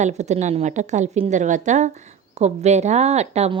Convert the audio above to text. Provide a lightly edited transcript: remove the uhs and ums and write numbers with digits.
కలుపుతున్నాను అనమాట. కలిపిన తర్వాత కొబ్బరి, టమాటా.